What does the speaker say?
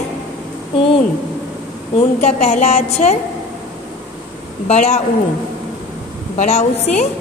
ऊन। ऊन का पहला अक्षर बड़ा ऊ, बड़ा ऊ से।